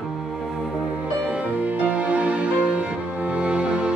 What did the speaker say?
(no speech)